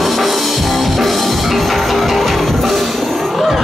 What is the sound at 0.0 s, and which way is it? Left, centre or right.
Music, centre.